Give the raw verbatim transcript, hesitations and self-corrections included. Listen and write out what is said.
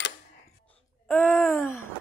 Ugh.